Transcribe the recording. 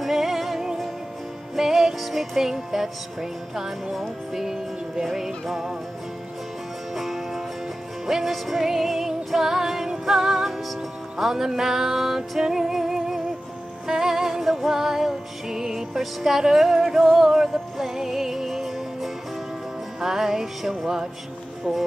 Makes me think that springtime won't be very long. When the springtime comes on the mountain and the wild sheep are scattered o'er the plain, I shall watch for.